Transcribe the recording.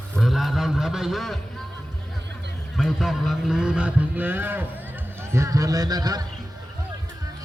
เวลาเราเหลือไม่เยอะ ไม่ต้องลังเลมาถึงแล้วเรียนเชิญเลยนะครับ